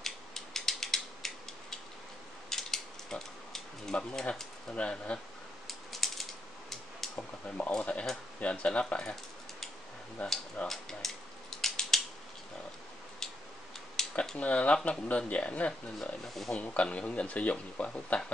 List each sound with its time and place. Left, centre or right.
0.0 s mechanisms: centre
2.5 s a sound: centre
3.9 s speech: centre
4.7 s speech: centre
5.7 s typewriter: centre
7.0 s a sound: centre
7.8 s speech: left
10.2 s speech: centre
11.6 s crushing: centre
13.2 s tick-tock: centre
14.0 s a sound: centre
14.4 s speech: left